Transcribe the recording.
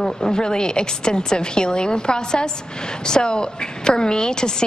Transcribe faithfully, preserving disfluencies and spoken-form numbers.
Really extensive healing process. So for me to see